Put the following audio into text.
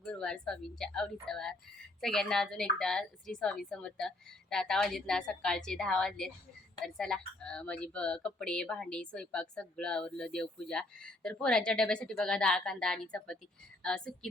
गुरुवार स्वामींच्या आवडीचा वार. सगळ्यांना अजून एकदा श्री स्वामी समर्थ. तर आता वाजलेत ना सकाळचे 10 वाजलेत. तर चला, माझी कपडे, भांडी, स्वयंपाक सगळं आवरलं, देवपूजा. तर पोरांच्या डब्यासाठी बघा डाळ, कांदा आणि चपाती, सुकी.